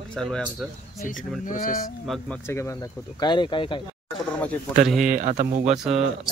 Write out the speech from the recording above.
चालू आहे आमचं seed treatment process. मागच्या कॅमेरा दाखवतो. काय रे, काय काय? तर हे आता मुगाचं.